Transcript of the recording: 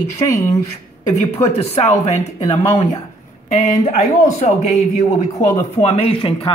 Change if you put the solvent in ammonia. And I also gave you what we call the formation.